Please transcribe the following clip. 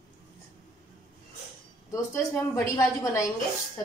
दोस्तों इसमें हम बड़ी बाजू बनाएंगे।